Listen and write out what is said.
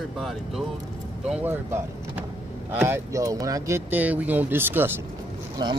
About it, dude. Don't worry about it. All right, yo, when I get there, we gonna discuss it. Now,